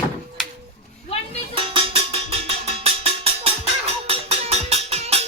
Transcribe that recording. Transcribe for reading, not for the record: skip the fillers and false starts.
1B.